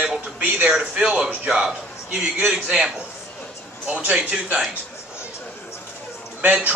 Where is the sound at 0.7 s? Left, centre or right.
Centre.